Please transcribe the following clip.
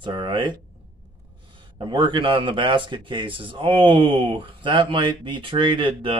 It's all right. I'm working on the basket cases. Oh, that might be traded.